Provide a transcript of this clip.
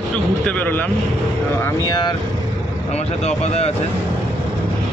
একটু ঘুরতে বেরোলাম, আমি আর আমার সাথে অপাদা আছে।